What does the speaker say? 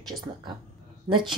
чеснока.